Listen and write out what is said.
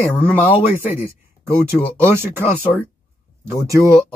Remember, I always say this. Go to a Usher concert. Go to